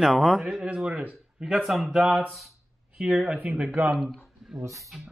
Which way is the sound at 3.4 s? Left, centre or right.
Right.